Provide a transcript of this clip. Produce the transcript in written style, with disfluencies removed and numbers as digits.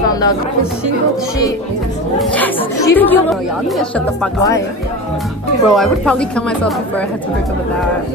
Found out. She Yes! She you. Bro, y'all need to shut the fuck up. Why? Bro, I would probably kill myself before I had to break up with that.